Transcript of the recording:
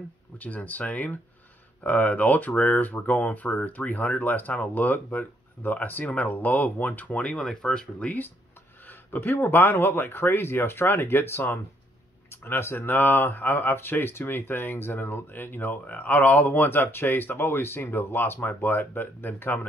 which is insane. The ultra rares were going for 300 last time I looked, but I seen them at a low of 120 when they first released. But people were buying them up like crazy. I was trying to get some, and I said, nah, I've chased too many things, and you know, out of all the ones I've chased, I've always seemed to have lost my butt, but then coming